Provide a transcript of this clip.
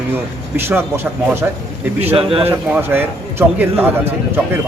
বিশ্বনাথ বসাক মহাশয়। এই বিশ্বনাথ বসাক মহাশয়ের চকের কাজ আছে, চকের।